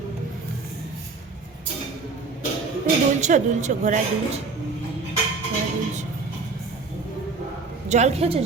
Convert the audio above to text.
তুমি দুলছো, দুলছো, ঘোড়ায় দুলছো, ঘোড়ায় দুলছো। জল খেয়েছো?